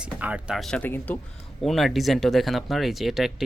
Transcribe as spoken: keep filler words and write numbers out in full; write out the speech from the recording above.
আর তার সাথে কিন্তু ওনার ডিজাইনটাও দেখেন আপনার, এই যে এটা একটি।